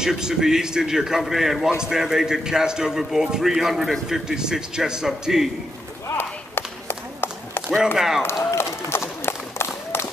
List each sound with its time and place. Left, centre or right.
0.0 s a man's voice: centre
6.0 s run: left
7.8 s a man's voice: centre
8.5 s run: left